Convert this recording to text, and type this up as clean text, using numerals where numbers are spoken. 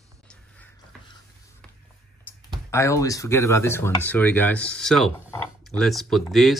I always forget about this one. Sorry, guys. So let's put this.